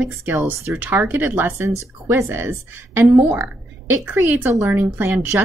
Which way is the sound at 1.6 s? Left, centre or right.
Right.